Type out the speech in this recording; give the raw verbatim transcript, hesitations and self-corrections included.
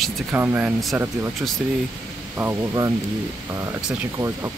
To come and set up the electricity. Uh, we'll run the uh, extension cords up.